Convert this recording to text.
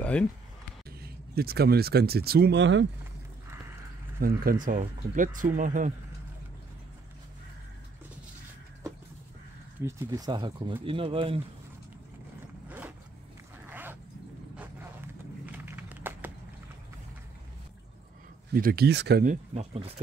Ein. Jetzt kann man das Ganze zumachen. Man kann es auch komplett zumachen. Wichtige Sache kommt innen rein. Mit der Gießkanne macht man das.